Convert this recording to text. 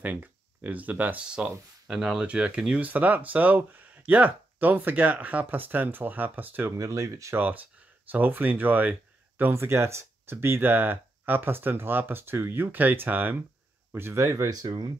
I think is the best sort of analogy I can use for that. So yeah, don't forget 10:30 till 2:30. I'm going to leave it short. So hopefully enjoy. Don't forget to be there 10:30 till 2:30 UK time, which is very, very soon.